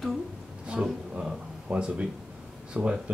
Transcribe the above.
Two. So once a week. So what happens?